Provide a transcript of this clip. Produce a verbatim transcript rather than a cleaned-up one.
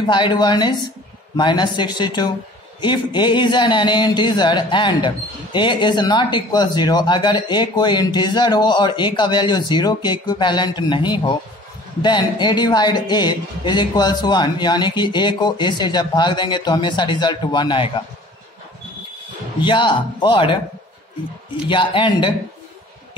Divide one is minus sixty two. If a is an any integer and a is not equal zero, अगर a कोई integer हो और a का value zero के equivalent नहीं हो, then a divide a is equals one, यानी कि a को a से जब भाग देंगे तो हमेशा रिजल्ट वन आएगा। या और या एंड।